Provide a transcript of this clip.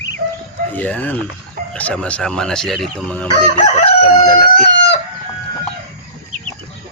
Ayan, kasama-sama na sila dito mga maliliit at saka malalaki.